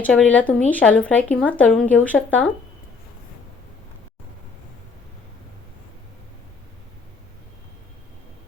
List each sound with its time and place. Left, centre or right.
0.0 s speech: centre